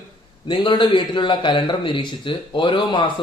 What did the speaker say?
നിങ്ങളുടെ വീട്ടിലുള്ള കലണ്ടർ നിരീക്ഷിച്ച് ഓരോ മാസവും.